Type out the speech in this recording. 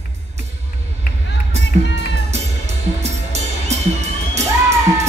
(no speech)